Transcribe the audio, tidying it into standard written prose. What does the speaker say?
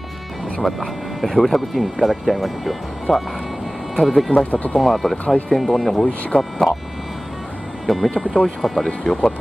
しまった。裏口にから来ちゃいましたけど、さあ食べてきました。トトマートで海鮮丼ね、美味しかった。いや、めちゃくちゃ美味しかったですよ。よかった。